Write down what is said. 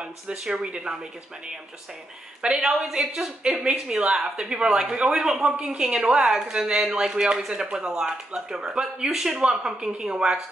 So this year we did not make as many, I'm just saying. But it makes me laugh that people are like, we always want Pumpkin King and Wax, and then like we always end up with a lot left over. But you should want Pumpkin King and Wax.